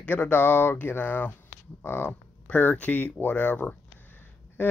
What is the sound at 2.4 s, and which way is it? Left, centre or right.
Speech, left.